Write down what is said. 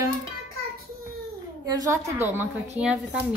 Macaquinho. Eu já te dou macaquinha vitamina.